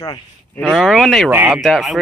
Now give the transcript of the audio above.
Remember when they robbed that